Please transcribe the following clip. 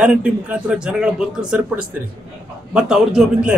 Guarantee ಮುಖಾಂತರ ಜನಗಳ ಬದುಕನ್ನು ಸರಿಪಡಿಸ್ತೀರಿ. ಮತ್ತು ಅವ್ರ ಜೋಬಿಂದಲೇ.